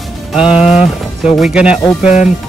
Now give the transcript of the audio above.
So we're gonna open.